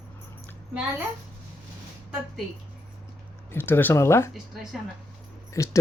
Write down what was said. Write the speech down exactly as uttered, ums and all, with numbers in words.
ಮ್ಯಾಲೆ ತತ್ತಿ. ಇಷ್ಟು ರೇಷನ್ ಅಲ್ಲ? ಇಷ್ಟು ರೇಷನ್. ಇಷ್ಟು.